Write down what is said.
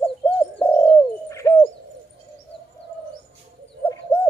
(no speech)